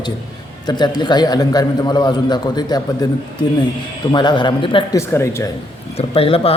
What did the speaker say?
तर त्यातले काही अलंकार मी तुम्हाला वाजवून दाखवतो, त्या पद्धतीने तुम्हाला घरामध्ये प्रॅक्टिस करायची आहे. तर पहिला पहा.